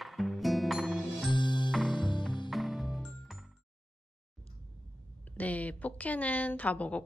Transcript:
네, 포케는 다 먹었고.